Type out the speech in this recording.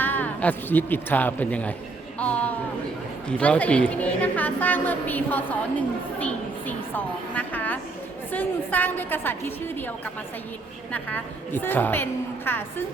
มัสยิดอิดคาเป็นยังไง อ๋อ กี่ร้อยปี มัสยิดที่นี่นะคะสร้างเมื่อปีพศ 1442 นะคะ ซึ่งสร้างด้วยกษัตริย์ที่ชื่อเดียวกับมัสยิดนะคะ อิดคา ซึ่งเป็นค่ะซึ่ง